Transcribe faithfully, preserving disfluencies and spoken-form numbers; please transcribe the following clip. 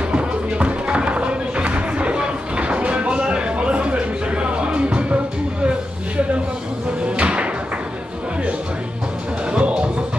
Dwa razy wygrał, kurde, siedem tam, kurwa. No.